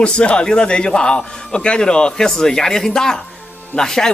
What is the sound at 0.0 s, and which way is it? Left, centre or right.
Speech, centre.